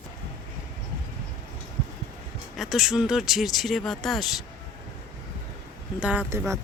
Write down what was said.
এত সুন্দর ঝিরঝিরে বাতাস, দাঁড়াতে বাধ্য।